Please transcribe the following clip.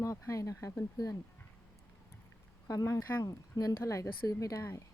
มอบให้นะคะเพื่อนๆ ความมั่งคั่งเงินเท่าไหร่ก็ซื้อไม่ได้